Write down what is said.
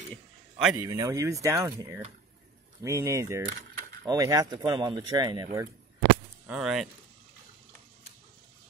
I didn't even know he was down here. Me neither. Well, we have to put him on the train, Edward. Alright.